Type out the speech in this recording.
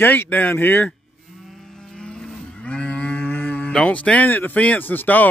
Gate down here. Don't stand at the fence and start.